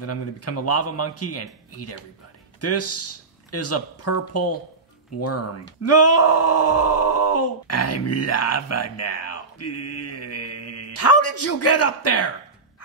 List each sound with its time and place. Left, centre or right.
0.0 s a man's voice: left